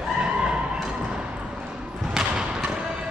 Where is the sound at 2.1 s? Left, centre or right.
Centre.